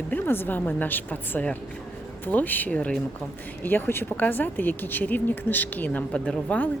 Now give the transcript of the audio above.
Йдемо з вами на шпацер площею ринку. І я хочу показати, які чарівні книжки нам подарували.